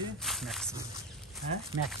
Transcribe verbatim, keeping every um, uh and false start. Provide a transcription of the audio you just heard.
Max. হ্যাঁ, max.